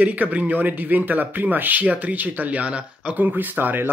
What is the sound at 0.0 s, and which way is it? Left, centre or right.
Speech, right.